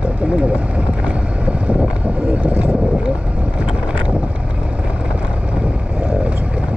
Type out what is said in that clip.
Também não vai.